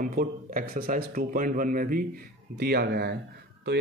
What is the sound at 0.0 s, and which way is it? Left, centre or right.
A man's voice, right.